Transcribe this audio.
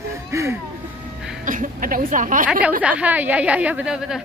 Ada usaha. Ada usaha, ya, betul.